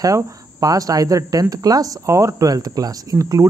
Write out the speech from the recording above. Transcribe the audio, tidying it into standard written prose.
Have passed either 10th class or 12th class, including.